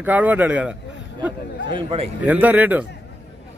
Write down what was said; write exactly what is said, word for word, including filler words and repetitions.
కాడబడ్డాడు కదా. ఎంత రేటు?